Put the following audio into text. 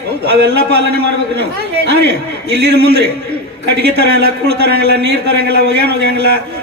ಅವೆಲ್ಲ ಪಾಲನೆ ಮಾಡ್ಬೇಕು ನೀವು. ಹಾ ರೀ, ಇಲ್ಲಿನ ಮುಂದ್ರಿ ಕಟ್ಗೆ ತರಂಗಿಲ್ಲ, ಕೂಳ್ ತರಂಗಿಲ್ಲ, ನೀರ್ ತರಂಗಿಲ್ಲ, ಒಗ್ಯಾನ ಒಗ್ಯಂಗಿಲ್ಲ.